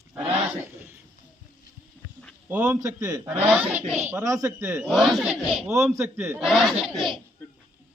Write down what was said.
Om Shakti Parashakti, Om Shakti.